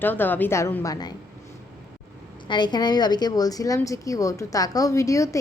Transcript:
বাবি দারুণ বানায়। আর এখানে আমি বাবিকে বলছিলাম যে কি গো, একটু তাকাও ভিডিওতে।